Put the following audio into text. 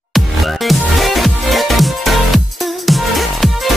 (no speech)